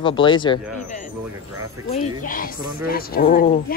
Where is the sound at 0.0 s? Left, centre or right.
Centre.